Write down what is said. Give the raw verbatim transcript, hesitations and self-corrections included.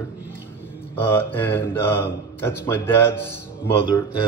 Uh, and um, that's my dad's mother. And